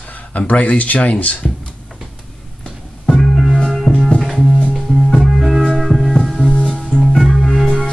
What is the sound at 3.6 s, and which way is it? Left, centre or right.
Music, centre.